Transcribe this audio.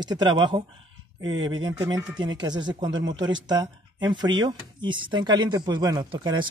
Este trabajo evidentemente tiene que hacerse cuando el motor está en frío, y si está en caliente, pues bueno, tocará.